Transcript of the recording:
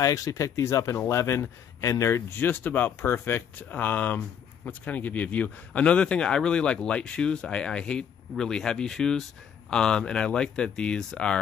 I actually picked these up in 11, and they're just about perfect. Let's kind of give you a view. Another thing, I really like light shoes. I hate really heavy shoes, and I like that these are.